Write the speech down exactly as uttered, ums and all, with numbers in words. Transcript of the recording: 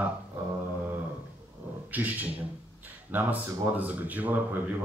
čišćenjem. Nama se voda zagađivala, pojavljivala.